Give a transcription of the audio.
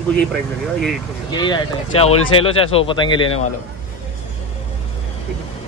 यही प्राइस लगेगा, यही रेट लगेगा, यही आइटम, चाहे होलसेल हो चाहे 100 पतंगे लेने वाले हो।